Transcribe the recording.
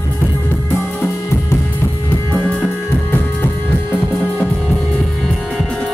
(no speech)